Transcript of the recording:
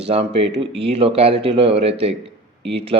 నిజాంపేట ఈ లొకాలిటీలో ఎవరైతే ఇట్లా.